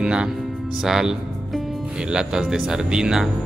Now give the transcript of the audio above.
Sal, latas de sardina.